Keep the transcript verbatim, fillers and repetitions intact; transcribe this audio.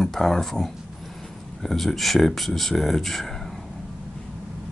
Powerful as it shapes this edge.